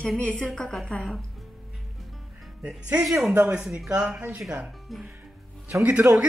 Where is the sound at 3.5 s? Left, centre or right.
Centre.